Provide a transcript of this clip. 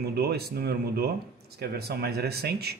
Mudou, esse número mudou, essa é a versão mais recente.